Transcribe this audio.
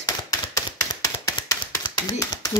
Les